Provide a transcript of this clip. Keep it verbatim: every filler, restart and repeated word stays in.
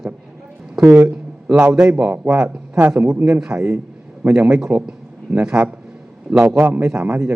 คือเราได้บอกว่าถ้าสมมุติเงื่อนไขมันยังไม่ครบนะครับ เราก็ไม่สามารถที่จะ